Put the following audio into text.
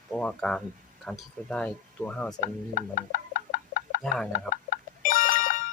เพราะว่าการที่จะได้ตัว500,000นี่มัน ยากนะครับ